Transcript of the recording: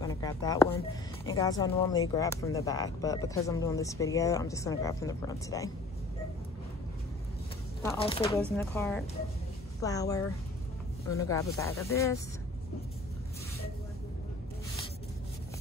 I'm gonna grab that one. And guys, I normally grab from the back, but because I'm doing this video, I'm just gonna grab from the front today. That also goes in the cart. Flour. I'm gonna grab a bag of this.